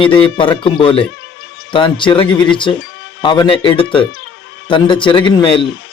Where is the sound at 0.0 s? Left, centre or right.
Centre.